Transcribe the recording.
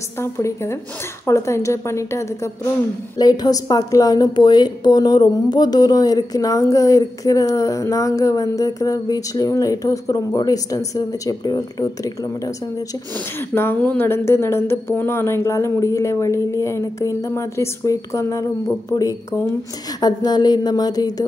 தான் பிடிக்குது. அவ்வளோதான் என்ஜாய் பண்ணிவிட்டு அதுக்கப்புறம் லைட் ஹவுஸ் பார்க்கலான்னு போனோம். ரொம்ப தூரம் இருக்குது. நாங்கள் வந்துருக்கிற பீச்லேயும் லைட் ஹவுஸ்க்கு ரொம்ப டிஸ்டன்ஸ் இருந்துச்சு. எப்படியும் ஒரு 2-3 கிலோமீட்டர்ஸ் இருந்துச்சு. நாங்களும் நடந்து நடந்து போனோம். ஆனால் எங்களால் முடியல வழியிலேயே. எனக்கு இந்த மாதிரி ஸ்வீட் கார்ன் தான் ரொம்ப பிடிக்கும். அதனால இந்த மாதிரி இது.